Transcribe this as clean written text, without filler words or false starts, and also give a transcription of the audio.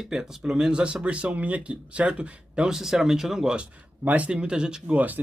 Secretas, pelo menos essa versão minha aqui, certo? Então, sinceramente, eu não gosto, mas tem muita gente que gosta.